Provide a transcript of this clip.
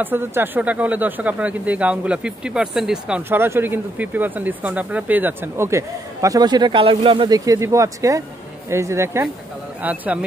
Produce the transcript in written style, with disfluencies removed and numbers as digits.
5400 টাকা হলে দর্শক আপনারা কিন্তু এই গাউনগুলো 50% ডিসকাউন্ট, সরাসরি কিন্তু 50% ডিসকাউন্ট আপনারা পেয়ে যাচ্ছেন। ওকে, পাশাপাশি এটা কালারগুলো আমরা দেখিয়ে দিব আজকে। এই যে দেখেন, আচ্ছা।